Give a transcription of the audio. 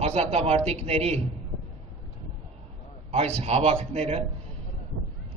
Ազատամարտիկների այս հավաքները։